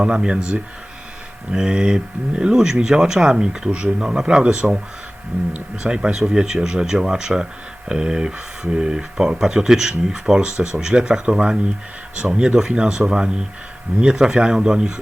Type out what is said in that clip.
Między ludźmi, działaczami, którzy no, naprawdę są, sami Państwo wiecie, że działacze patriotyczni w Polsce są źle traktowani, są niedofinansowani, nie trafiają do nich.